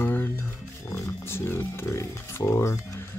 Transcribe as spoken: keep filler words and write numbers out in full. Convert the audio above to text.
One, two, three, four.